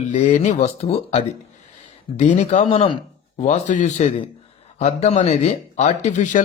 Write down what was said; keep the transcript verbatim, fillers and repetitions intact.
లేని వస్తువు అది. దీనికా మనం వాస్తు చూసేది? అద్దం అనేది ఆర్టిఫిషియల్.